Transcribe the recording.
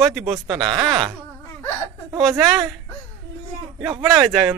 கோத்தி போஸ் தானா? எப்படா வச்சாங்க?